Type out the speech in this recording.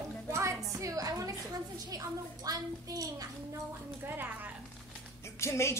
Want to. I want to concentrate on the one thing I know I'm good at. You can major.